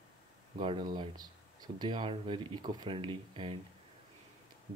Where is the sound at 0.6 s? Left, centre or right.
Right.